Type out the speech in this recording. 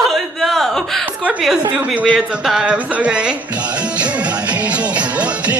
No. Scorpios do be weird sometimes, okay?